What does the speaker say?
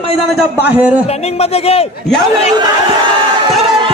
मैदानाच्या बाहेर. रनिंग मध्ये घे. यावेळी.